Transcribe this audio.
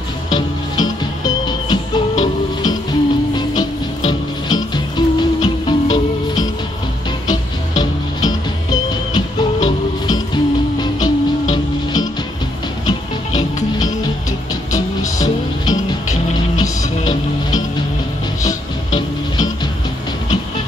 You can get addicted to a certain kind of sadness.